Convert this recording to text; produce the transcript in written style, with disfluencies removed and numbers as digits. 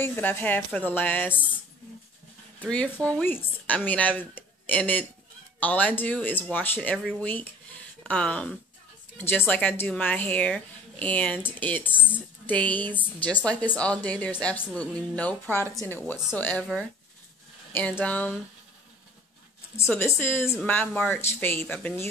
That I've had for the last 3 or 4 weeks. I mean, all I do is wash it every week, just like I do my hair, and it stays just like this all day. There's absolutely no product in it whatsoever. And so this is my March fave. I've been